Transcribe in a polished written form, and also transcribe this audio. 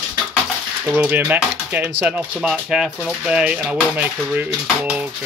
There will be a mech getting sent off to Mark Care for an update, and I will make a routing plug.